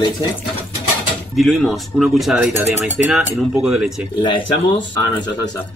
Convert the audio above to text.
Leche. Diluimos una cucharadita de maicena en un poco de leche. La echamos a nuestra salsa.